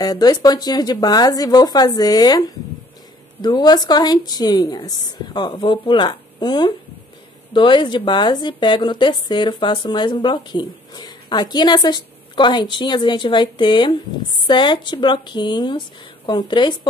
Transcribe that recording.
Dois pontinhos de base, vou fazer duas correntinhas. Ó, vou pular um, dois de base, pego no terceiro, faço mais um bloquinho. Aqui nessas correntinhas, a gente vai ter 7 bloquinhos com 3